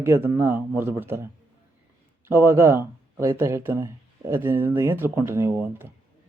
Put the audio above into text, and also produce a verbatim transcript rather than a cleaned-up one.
ಅದನ್ನು ಮುರಿದು ಬಿಡ್ತಾರೆ. ಆವಾಗ ರೈತ ಹೇಳ್ತಾನೆ, ಅದರಿಂದ ಏನು ತಿಳ್ಕೊಂಡ್ರಿ ನೀವು ಅಂತ.